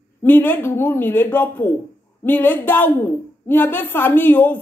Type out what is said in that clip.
Mi le ɖu nu, mi le ɖɔ ƒo, mi le da awu, miabe famille yiwo.